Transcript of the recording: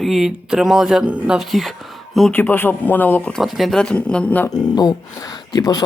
І трималася на всіх, ну, типу, щоб можна було користуватися інтернетом, ну, типу, щоб.